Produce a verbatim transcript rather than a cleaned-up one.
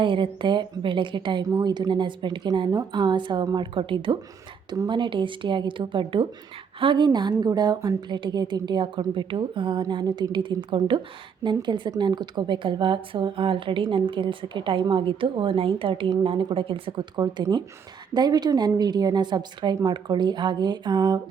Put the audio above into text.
ಇರುತ್ತೆ ಬೆಳಗ್ಗೆ ಟೈಮು. ಇದು ನನ್ನ ಹಸ್ಬೆಂಡ್ಗೆ ನಾನು ಸರ್ವ್ ಮಾಡಿಕೊಟ್ಟಿದ್ದು. ತುಂಬಾ ಟೇಸ್ಟಿಯಾಗಿತ್ತು ಪಡ್ಡು. ಹಾಗೆ ನಾನು ಕೂಡ ಒಂದು ಪ್ಲೇಟಿಗೆ ತಿಂಡಿ ಹಾಕ್ಕೊಂಡ್ಬಿಟ್ಟು ನಾನು ತಿಂಡಿ ತಿಂದ್ಕೊಂಡು ನನ್ನ ಕೆಲ್ಸಕ್ಕೆ ನಾನು ಕುತ್ಕೋಬೇಕಲ್ವ. ಸೊ ಆಲ್ರೆಡಿ ನನ್ನ ಕೆಲಸಕ್ಕೆ ಟೈಮ್ ಆಗಿತ್ತು. ನೈನ್ ತರ್ಟಿ ಹಂಗೆ ನಾನು ಕೂಡ ಕೆಲ್ಸಕ್ಕೆ ಕುತ್ಕೊಳ್ತೀನಿ. ದಯವಿಟ್ಟು ನನ್ನ ವೀಡಿಯೋನ ಸಬ್ಸ್ಕ್ರೈಬ್ ಮಾಡ್ಕೊಳ್ಳಿ. ಹಾಗೆ.